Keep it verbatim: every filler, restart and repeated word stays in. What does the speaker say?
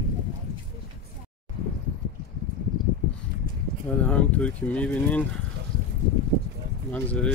بله، همینطور که می‌بینین منظره.